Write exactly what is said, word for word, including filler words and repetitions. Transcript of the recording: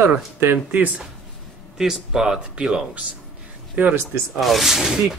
Then this, this part belongs. There is this our big.